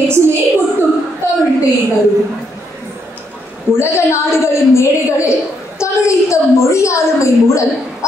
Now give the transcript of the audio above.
நெஞ்சிலே கொட்டும் தமிழ் தேன் அருவி. உலக நாடுகளின் மேடைகளில் தமிழை தம் மொழி ஆளுமை மூலம்.